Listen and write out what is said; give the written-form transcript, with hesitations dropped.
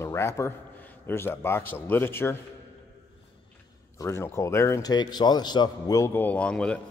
The wrapper. There's that box of literature. Original cold air intake. So all that stuff will go along with it.